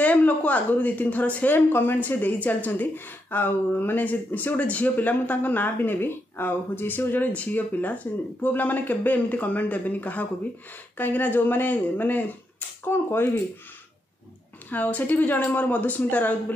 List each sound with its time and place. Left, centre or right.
0.0 s speech: centre
14.7 s speech: centre